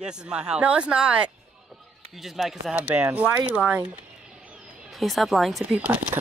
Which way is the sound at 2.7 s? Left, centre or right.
Right.